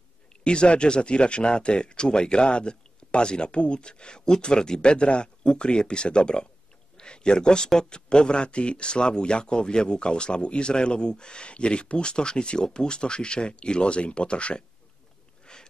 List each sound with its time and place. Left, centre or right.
0.4 s speech: left
4.9 s speech: left
15.5 s a sound: left